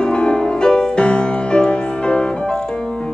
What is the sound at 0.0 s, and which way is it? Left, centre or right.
Music, centre.